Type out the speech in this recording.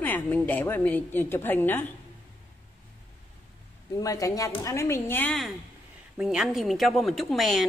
Nè, mình để vào mình chụp hình đó. Mình mời cả nhà cùng ăn với mình nha. Mình ăn thì mình cho vô một chút mè.